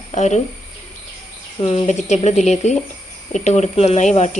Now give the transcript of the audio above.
ആ ഒരു വെജിറ്റബിൾ ഇതിലേക്ക് ഇട്ട് കൊടുത്ത് നന്നായി വാട്ടി.